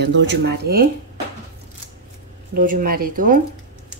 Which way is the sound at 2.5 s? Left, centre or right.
Centre.